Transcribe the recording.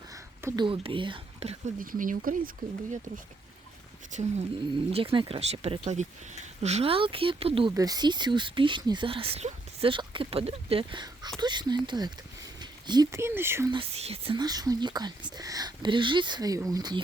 подобие. Перекладіть мені українською, бо я трошки в цьому якнайкраще перекладіть. Жалкие подобие. Всі ці успішні зараз люди, це жалке подобие штучного інтелекту. Єдине, що в нас є, це наша унікальність. Бережіть свою унікальність.